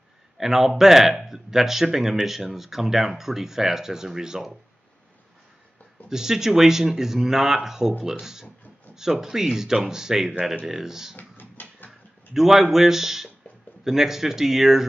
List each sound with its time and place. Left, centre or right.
0.4 s speech: centre
6.0 s speech: centre
11.1 s a sound: left
12.4 s speech: centre